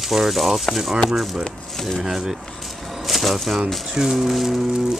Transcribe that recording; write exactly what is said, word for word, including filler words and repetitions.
For the alternate armor, but they didn't have it. So I found two.